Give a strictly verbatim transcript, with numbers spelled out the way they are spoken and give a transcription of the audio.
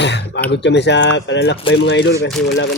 Pagod kami sa kalalakbay mga idol kasi wala kami.